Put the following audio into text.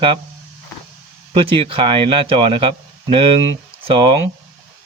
ครับ เพื่อที่จะคลายหน้าจอนะครับ 1 2